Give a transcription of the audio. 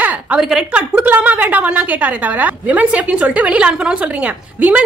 அவருக்கு red card கொடுக்கலாமா வேண்டாமா தான் கேட்டாரே தவிர விமன் சேஃப்டின்னு சொல்லிட்டு வெளியில அனுப்பணும்னு சொல்றீங்க. விமன்.